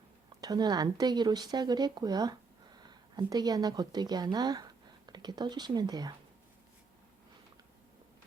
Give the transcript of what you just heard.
저는 안뜨기로 시작을 했고요. 안뜨기 하나, 겉뜨기 하나 그렇게 떠주시면 돼요.